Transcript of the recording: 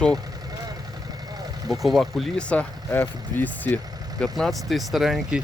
Бокова куліса F215 старенький.